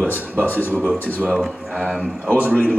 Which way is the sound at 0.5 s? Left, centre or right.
Left.